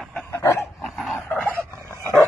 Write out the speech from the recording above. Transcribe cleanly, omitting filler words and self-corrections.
(no speech)